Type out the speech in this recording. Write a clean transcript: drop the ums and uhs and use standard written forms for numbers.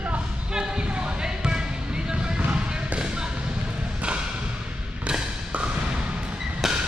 他得一分我得一分，你没得分。